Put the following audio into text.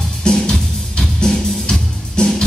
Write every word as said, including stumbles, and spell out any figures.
(no speech)